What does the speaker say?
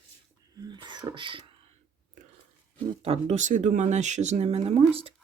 Ну що ж, ну так, досвіду у мене ще з ними немає.